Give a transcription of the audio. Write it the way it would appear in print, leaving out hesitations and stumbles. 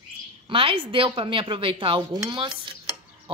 Mas deu pra mim aproveitar algumas.